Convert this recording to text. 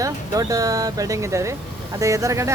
ದೊಡ್ಡ ಬಿಲ್ಡಿಂಗ್ ಇದೆ ರೀ. ಅದೇ ಎದುರುಗಡೆ.